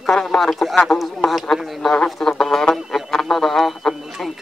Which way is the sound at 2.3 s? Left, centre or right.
Centre.